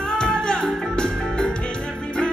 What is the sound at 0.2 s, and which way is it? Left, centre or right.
Music, left.